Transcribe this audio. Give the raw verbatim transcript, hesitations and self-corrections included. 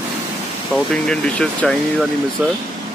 South Indian dishes, Chinese आणि मिसळ.